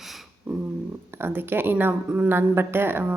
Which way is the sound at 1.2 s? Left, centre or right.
Right.